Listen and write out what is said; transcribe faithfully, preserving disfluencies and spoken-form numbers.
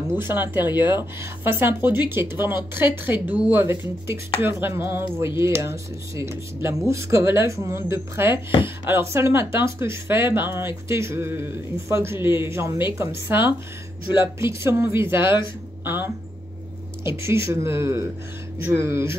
Mousse à l'intérieur. Enfin, c'est un produit qui est vraiment très très doux, avec une texture vraiment, vous voyez, hein, c'est de la mousse, quoi. Voilà, je vous montre de près. Alors ça, le matin, ce que je fais, ben écoutez, je, une fois que je j'en mets comme ça, je l'applique sur mon visage, hein, et puis je me, je, je